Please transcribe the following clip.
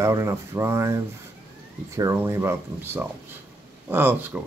Without enough drive, who care only about themselves. Well, let's go.